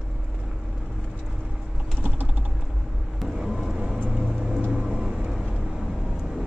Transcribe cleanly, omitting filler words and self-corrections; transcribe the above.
(no speech)